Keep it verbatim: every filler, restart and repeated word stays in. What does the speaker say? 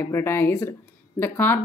Hybridized. The carbon.